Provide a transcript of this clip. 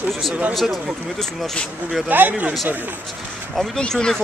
შესაბამისად, მით უმეტეს უნარშეზღუდული ადამიანი ვერ ისარგებლებს. ამიტომ ჩვენ ეხლა.